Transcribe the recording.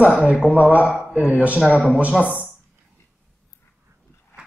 さん、こんばんは、吉永と申します。